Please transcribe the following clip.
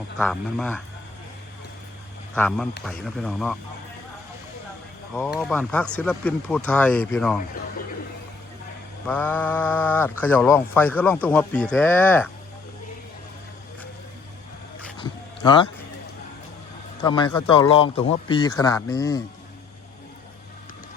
ตามมันมา ตามมันไปนะพี่น้องเนาะ อ๋อบ้านพักศิลปินผู้ไทยพี่น้อง บ้านเขย่าลองไฟคือลองตัวหัวปีแท้ ฮะ ทำไมเขาเจ้าลองตัวหัวปีขนาดนี้